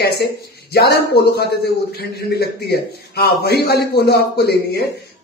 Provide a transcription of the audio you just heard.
कैसे? यार हम पोलो खाते थे, वो ठंडी ठंडी लगती है, हाँ वही वाली पोलो आपको लेनी है।